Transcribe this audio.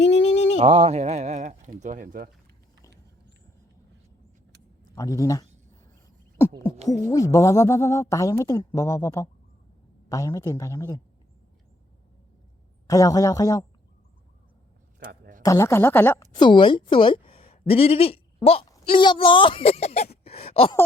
นี่นี่นี่นี่ อ๋อเห็นแล้วเห็นแล้วเห็นตัวเห็นตัว เอาดีๆนะโอ้ยเบาๆเบาๆเบาๆปลายังไม่ตื่นเบาๆเบาๆปลายังไม่ตื่นปลายังไม่ตื่นเขย่าเขย่าเขย่า กัดแล้ว กัดแล้วกัดแล้วกัดแล้ว สวยสวยดีดีดีดีเบาะเรียบร้อย โอ้